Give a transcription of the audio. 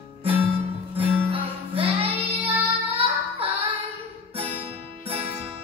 I'm fading.